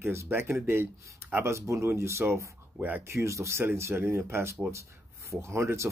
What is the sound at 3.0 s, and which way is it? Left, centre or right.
Speech, right.